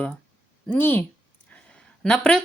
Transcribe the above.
Ні. Наприклад,